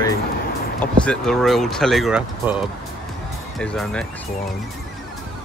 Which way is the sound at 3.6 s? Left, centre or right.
Centre.